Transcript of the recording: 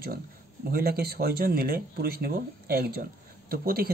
জন, মহিলাকে 6 জন নিলে পুরুষ নেব একজন। তো প্রতি